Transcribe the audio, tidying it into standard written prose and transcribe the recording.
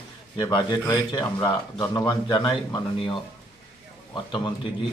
যে বাজেট হয়েছে, আমরা ধন্যবাদ জানাই মাননীয় অর্থমন্ত্রীজি।